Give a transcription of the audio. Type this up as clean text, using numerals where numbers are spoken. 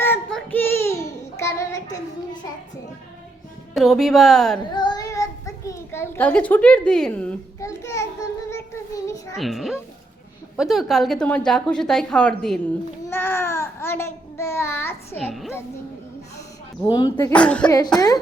তো কি কারণ একটা জিনিস আছে। রবিবার। রবিবার তো কি? কালকে। কালকে ছুটির দিন। কালকে একজনের একটা জিনিস আছে। ওই তো কালকে তোমার যা খুশি তাই খাওয়ার দিন। না, অনেকটা আছে একটা জিনিস। ঘুম থেকে উঠে এসে।